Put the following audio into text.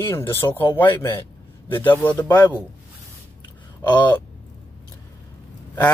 Edom, the so-called white man, the devil of the Bible.